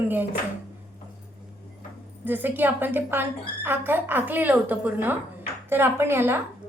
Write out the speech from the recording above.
घ्यायचं. जसं की आपण ते पान आखलेलं होतं पूर्ण, तर आपण याला.